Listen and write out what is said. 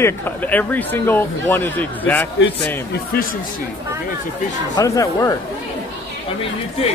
Every single one is the exact same. It's efficiency. Okay, it's efficiency. How does that work? I mean, you think.